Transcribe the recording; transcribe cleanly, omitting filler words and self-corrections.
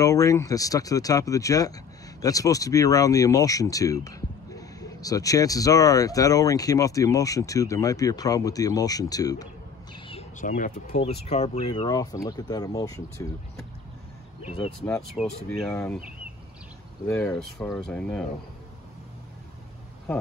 O-ring that's stuck to the top of the jet, that's supposed to be around the emulsion tube. So chances are, if that O-ring came off the emulsion tube, there might be a problem with the emulsion tube. So I'm gonna have to pull this carburetor off and look at that emulsion tube, because that's not supposed to be on there as far as I know. Huh.